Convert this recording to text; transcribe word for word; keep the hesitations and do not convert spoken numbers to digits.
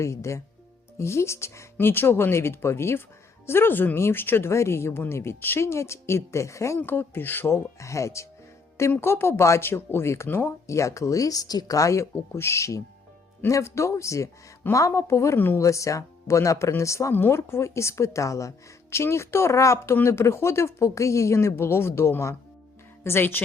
Прийде. Гість нічого не відповів, зрозумів, що двері йому не відчинять, і тихенько пішов геть. Тимко побачив у вікно, як лис тікає у кущі. Невдовзі мама повернулася. Вона принесла моркву і спитала, чи ніхто раптом не приходив, поки її не було вдома. Зайченя.